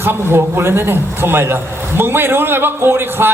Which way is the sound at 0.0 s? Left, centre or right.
Right.